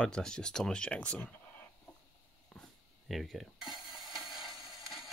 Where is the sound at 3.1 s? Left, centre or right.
Centre.